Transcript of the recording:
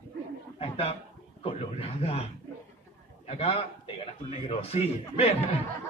Ahí está, colorada. Acá te ganaste un negro, sí. Bien.